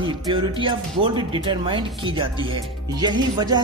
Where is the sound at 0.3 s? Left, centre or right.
Centre.